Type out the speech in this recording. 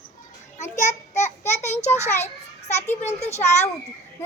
आणि त्या त्या त्यांच्या शाळेत सातवीपर्यंत शाळा होती.